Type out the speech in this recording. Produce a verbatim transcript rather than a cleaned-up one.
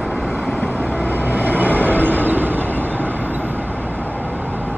(no speech)